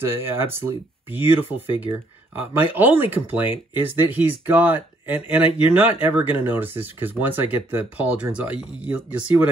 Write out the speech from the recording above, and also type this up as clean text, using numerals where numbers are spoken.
Absolutely beautiful figure. My only complaint is that he's got, and you're not ever going to notice this because once I get the pauldrons, you'll see what